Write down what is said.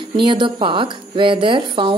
Near the park were there found.